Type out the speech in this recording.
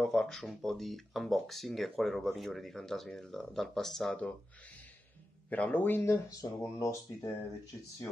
Faccio un po' di unboxing e quale roba migliore di Fantasmi dal passato per Halloween. Sono con un ospite d'eccezione.